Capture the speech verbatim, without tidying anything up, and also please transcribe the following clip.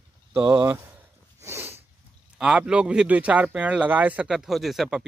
तो आप लोग भी दो चार पेड़ लगाए सकत हो, जैसे पपी।